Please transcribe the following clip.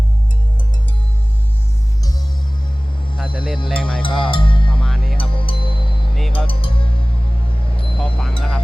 ถ้าจะเล่นแรงหน่อยก็ประมาณนี้ครับผม นี่ก็ พอฟังนะครับ